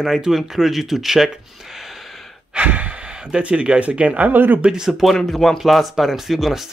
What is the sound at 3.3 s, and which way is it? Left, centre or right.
Speech, right.